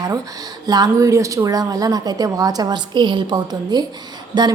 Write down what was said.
Long videos చూడడం వల్ల నాకైతే వాచ్ అవర్స్కి హెల్ప్ అవుతుంది. దాని.